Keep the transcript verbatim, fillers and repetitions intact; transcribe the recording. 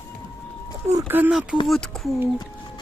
Курка на поводку.